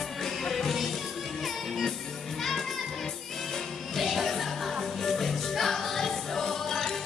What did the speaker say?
Think of some monkey with trouble in store.